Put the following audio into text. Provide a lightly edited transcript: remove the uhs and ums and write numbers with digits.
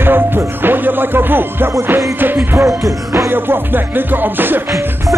Open on you like a rule that was made to be broken by a roughneck nigga. I'm shifty.